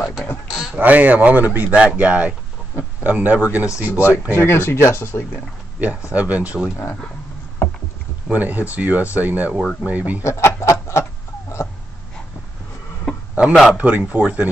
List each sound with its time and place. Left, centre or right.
0.5 s a sound: centre
0.7 s speech: right
4.3 s speech: left
5.8 s speech: right
8.3 s speech: right
10.2 s a sound: left
13.3 s a man's voice: centre